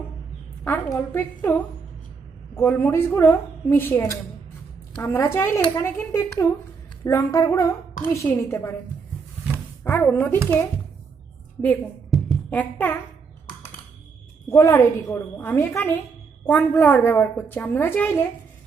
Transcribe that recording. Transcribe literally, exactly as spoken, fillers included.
আর অল্প একটু গোলমরিচ গুঁড়ো মিশিয়ে নেব। আপনারা চাইলে এখানে কিন্তু একটু লঙ্কার গুঁড়ো মিশিয়ে নিতে পারেন। আর অন্যদিকে দেখুন, একটা গোলা রেডি করব। আমি এখানে কর্নফ্লাওয়ার ব্যবহার করছি, আপনারা চাইলে।